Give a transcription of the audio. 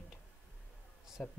Submit.